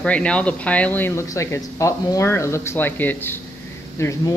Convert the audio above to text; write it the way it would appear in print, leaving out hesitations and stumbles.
Right now the piling looks like it's up more. It looks like there's more.